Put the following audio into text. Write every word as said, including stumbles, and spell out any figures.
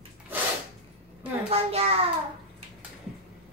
응. 공격.